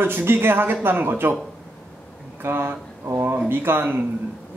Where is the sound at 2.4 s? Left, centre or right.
Right.